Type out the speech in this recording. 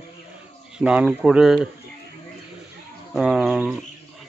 স্নান করে।